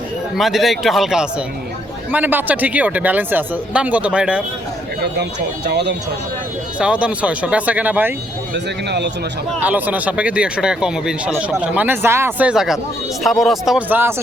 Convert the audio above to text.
মাদিটা একটু হালকা আছে, মানে বাচ্চা ঠিকই ওঠে, ব্যালেন্সে আছে। দাম কত ভাই এটা? এটার দাম চাওয়া দাম 600। চাওয়া দাম 600। বেচা কেনা ভাই? বেচা কিনা আলোচনা সাপেক্ষে। আলোচনা সাপেক্ষে 200-100 টাকা কম হবে ইনশাল্লাহ, সমস্যা মানে যা আছে জায়গা স্থাবর অস্থাবর যা আছে।